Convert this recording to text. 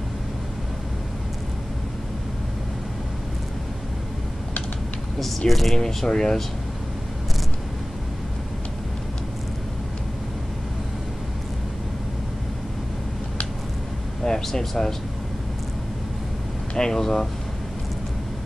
This is irritating me, sorry guys. There, same size. Angles off.